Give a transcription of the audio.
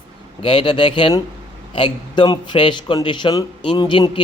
গাড়িটা দেখেন, একদম fresh condition, engine.